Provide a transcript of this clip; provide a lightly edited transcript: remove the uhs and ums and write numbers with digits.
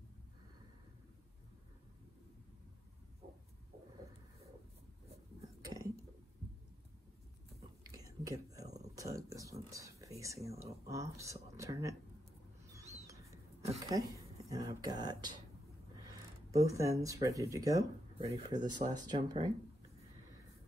Okay. Again, give that a little tug. This one's facing a little off, so I'll turn it. Okay, and I've got both ends ready to go, ready for this last jump ring.